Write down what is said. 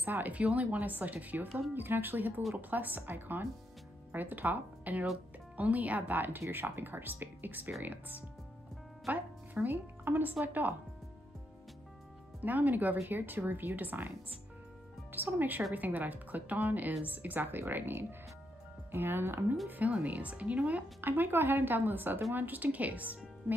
If you only want to select a few of them, you can actually hit the little plus icon right at the top and it'll only add that into your shopping cart experience. But for me, I'm going to select all. Now I'm going to go over here to review designs. Just want to make sure everything that I've clicked on is exactly what I need. And I'm really feeling these. And you know what? I might go ahead and download this other one just in case.